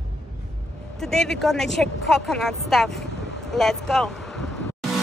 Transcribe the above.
Today we're gonna check coconut stuff. Let's go.